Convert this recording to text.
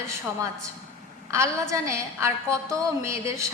সমাজ। আল্লাহ জানে আর কত মেয়েদের।